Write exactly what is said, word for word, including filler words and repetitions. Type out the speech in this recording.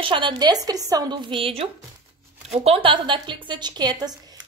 Deixar na descrição do vídeo o contato da Clix Etiquetas.